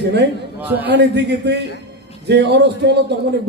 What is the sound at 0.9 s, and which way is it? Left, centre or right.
A man's voice, right.